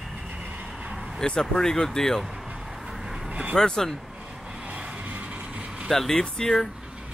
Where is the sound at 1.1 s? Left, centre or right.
Centre.